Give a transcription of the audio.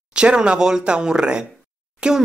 C'era una volta un re che un